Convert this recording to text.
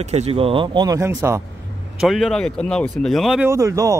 이렇게 지금 오늘 행사 졸렬하게 끝나고 있습니다. 영화배우들도